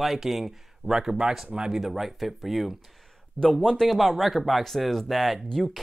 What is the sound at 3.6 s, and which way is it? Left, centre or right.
Speech, centre.